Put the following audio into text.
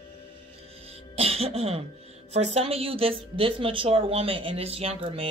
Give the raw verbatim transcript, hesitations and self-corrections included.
For some of you, this, this mature woman and this younger man.